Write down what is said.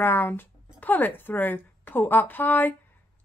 Round, pull it through, pull up high.